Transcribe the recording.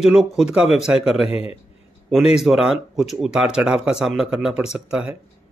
जो लोग खुद का व्यवसाय कर रहे हैं उन्हें इस दौरान कुछ उतार चढ़ाव का सामना करना पड़ सकता है।